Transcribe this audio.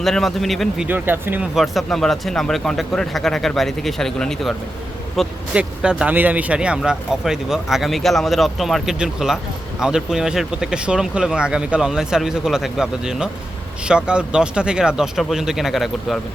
অনলাইনের মাধ্যমে নেবেন, ভিডিওর ক্যাপশন এবং হোয়াটসঅ্যাপ নাম্বার আছে, নাম্বারে কন্ট্যাক্ট করে ঢাকার বাইরে থেকে এই শাড়িগুলো নিতে পারবেন। প্রত্যেকটা দামি দামি শাড়ি আমরা অফারে দিব। আগামীকাল আমাদের অত্র মার্কেট জোন খোলা, আমাদের পূর্ণিমাসের প্রত্যেকটা শোরুম খোলা এবং আগামীকাল অনলাইন সার্ভিসও খোলা থাকবে আপনাদের জন্য। সকাল 10টা থেকে রাত 10টা পর্যন্ত কেনাকাটা করতে পারবেন।